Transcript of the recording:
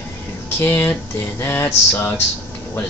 If you can't, then that sucks. Okay, what is